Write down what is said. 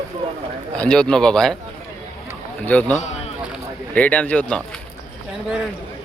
ఎంత చదువుతున్నావు బాబాయ్? ఎంత చదువుతున్నావు? రేట్ ఎంత చదువుతున్నావు? 82.